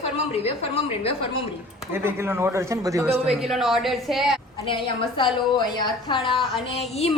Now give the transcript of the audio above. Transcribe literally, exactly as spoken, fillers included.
Wafer મમરી, wafer મમરી, wafer મમરી. બે બે કિલોનો ઓર્ડર છે ને બધી વસ્તુ. બે બે કિલોનો ઓર્ડર છે અને અહીંયા મસાલો, અહીંયા અથાણા અને ઈ.